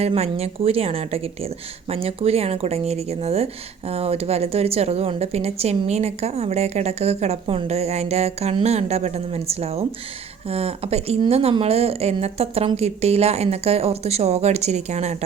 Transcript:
മഞ്ഞക്കൂരിയാണ് കേട്ടോ കിട്ടിയത്. മഞ്ഞക്കൂരിയാണ് കുടങ്ങിയിരിക്കുന്നത്. ഒരു വലുതും ഒരു ചെറുതും ഉണ്ട്. പിന്നെ ചെമ്മീനൊക്കെ അവിടെയൊക്കെ ഇടയ്ക്കൊക്കെ കിടപ്പുണ്ട്. അതിന്റെ കണ്ണ് കണ്ടാൽ പെട്ടെന്ന് മനസ്സിലാവും. അപ്പോൾ ഇന്ന് നമ്മൾ എന്നത്തത്രം കിട്ടിയില്ല എന്നൊക്കെ ഓർത്ത് ശോകം അടിച്ചിരിക്കുകയാണ് കേട്ടോ.